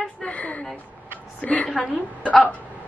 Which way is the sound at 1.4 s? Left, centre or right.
Left.